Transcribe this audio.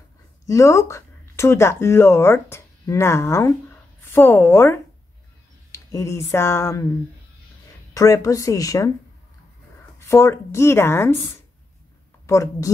Look to the Lord, noun, for, it is a preposition, for guidance,